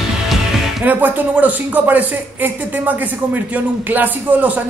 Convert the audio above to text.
En el puesto número 5 aparece este tema que se convirtió en un clásico de los años